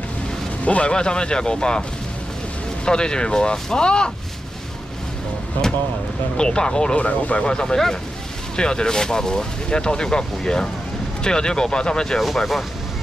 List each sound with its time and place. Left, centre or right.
0.7 s speech: left
0.9 s speech: left
6.3 s speech: left
7.0 s speech: left
7.4 s speech: centre